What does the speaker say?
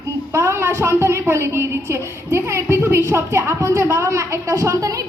বাবা মা সন্তানের বলি দিয়ে দিচ্ছে, যেখানে পৃথিবীর সবচেয়ে আপনজন বাবা মা একটা সন্তানের।